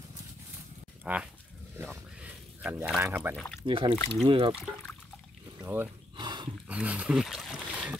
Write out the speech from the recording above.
อ่ะ พี่น้อง คั้นยานางครับบัดนี้ มีคั้นขี้มือครับ โอ้ย